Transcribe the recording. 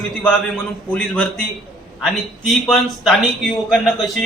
निर्मिती व्हावी म्हणून पोलीस भरती आणि ती पण स्थानिक युवकांना कशी.